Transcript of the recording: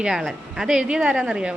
കീഴാളൻ. അത് എഴുതിയത് ആരാന്നറിയാമോ?